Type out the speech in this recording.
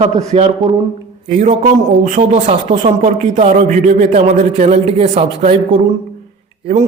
সাথে শেয়ার করুন। এই রকম ঔষধ ও স্বাস্থ্য সম্পর্কিত আরও ভিডিও পেতে আমাদের চ্যানেলটিকে সাবস্ক্রাইব করুন এবং।